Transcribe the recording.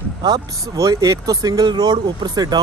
अब वो एक तो सिंगल रोड, ऊपर से डाउन।